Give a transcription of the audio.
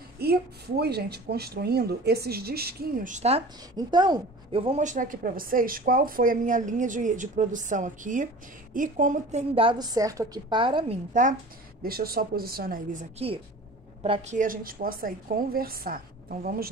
E fui, gente, construindo esses disquinhos, tá? Então, eu vou mostrar aqui pra vocês qual foi a minha linha de produção aqui e como tem dado certo aqui para mim, tá? Deixa eu só posicionar eles aqui para que a gente possa aí conversar. Então, vamos